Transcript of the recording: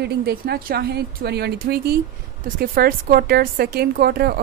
Reading देखना चाहें 2023 की तो उसके first quarter, second quarter.